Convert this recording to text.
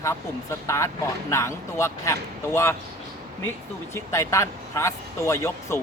ครับ ปุ่มสตาร์ทเบาะหนังตัว cab ตัว มิตซูบิชิไทรทันพลัสตัวยกสูง